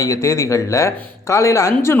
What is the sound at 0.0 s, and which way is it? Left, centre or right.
Speech, left.